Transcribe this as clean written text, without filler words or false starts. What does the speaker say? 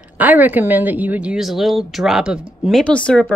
I recommend that you would use a little drop of maple syrup or